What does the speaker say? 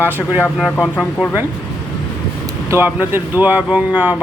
আশা করি আপনারা কনফার্ম করবেন। তো আপনাদের দোয়া এবং